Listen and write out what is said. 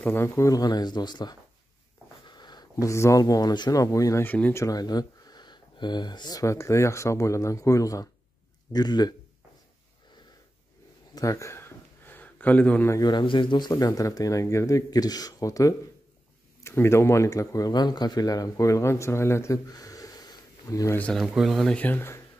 Qo'yilgan, aziz do'stlar. Bu zal bo'lgani uchun обои yana shunday chiroyli, sifatli, yaxshi обои lardan qo'yilgan. Gulli. Так. Koridorni ko'ramiz, aziz do'stlar. Bu yon tarafda yana kirdik, girish xodi. Bu yerda умывальник lar qo'yilgan, kafelar ham qo'yilgan, chiroylatib. Universal ham qo'yilgan ekan.